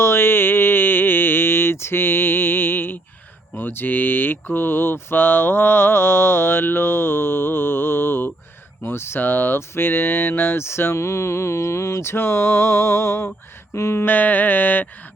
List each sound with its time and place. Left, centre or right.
0.0 s a sound: left
3.6 s mantra: left
8.8 s speech: left
14.0 s mantra: left